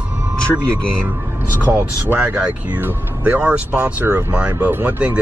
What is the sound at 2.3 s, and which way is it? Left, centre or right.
Speech, right.